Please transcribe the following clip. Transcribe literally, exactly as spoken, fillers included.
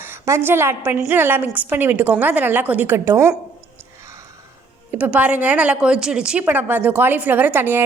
மஞ்சள் ஆட் பண்ணிவிட்டு நல்லா மிக்ஸ் பண்ணி விட்டுக்கோங்க. அதை நல்லா கொதிக்கட்டும். இப்போ பாருங்கள், நல்லா கொதிச்சிடுச்சு. இப்போ நம்ம அந்த காலிஃப்ளவரை தனியாக.